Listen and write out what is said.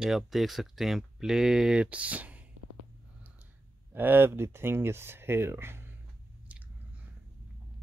ये आप देख सकते हैं plates, everything is here.